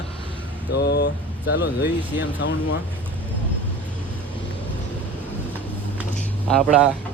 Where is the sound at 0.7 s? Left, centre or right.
Left.